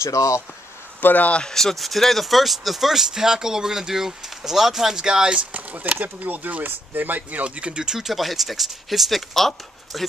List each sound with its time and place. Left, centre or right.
1.0 s speech: left
1.5 s speech: centre
4.9 s speech: centre
5.5 s speech: right
7.4 s speech: right
7.9 s speech: centre